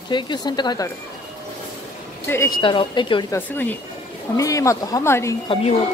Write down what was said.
京急線って書いてある。で、駅降りたらすぐにファミリーマート、ハマリン、上大。